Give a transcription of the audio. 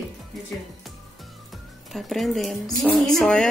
Tá aprendendo. Só é.